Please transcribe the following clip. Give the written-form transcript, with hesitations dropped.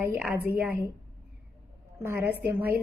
आजही आहे. महाराज तेव्हाही.